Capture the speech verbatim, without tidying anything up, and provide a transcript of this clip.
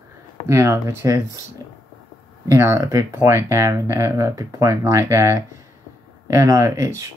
You know, which is, you know, a big point there and a, a big point right there. You know, it's